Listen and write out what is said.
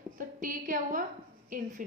तो टी क्या हुआ? इन्फिनिटी।